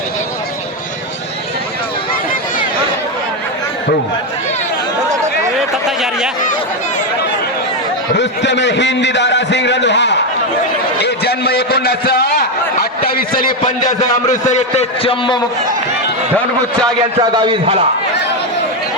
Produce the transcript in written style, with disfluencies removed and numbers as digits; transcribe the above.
हो. रुस्तम हिंदी दारासिंग रंधवा हे जन्म 1928 साली पंजाब अमृतसर येथे चंब धनगुचाग यांचा गावी झाला.